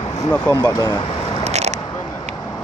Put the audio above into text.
I'm not come back down here.